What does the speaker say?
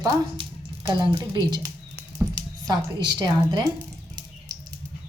ಕಲ್ಲಂಗಡಿ ಬೀಜ ಸಾಕು, ಇಷ್ಟೇ ಆದರೆ.